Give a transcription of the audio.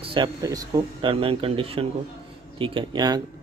Accept इसको term and condition को, ठीक है। यहाँ।